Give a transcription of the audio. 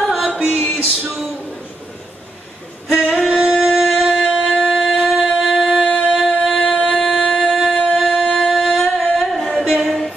Αγάπη σου.